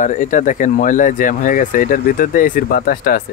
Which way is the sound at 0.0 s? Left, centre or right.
Left.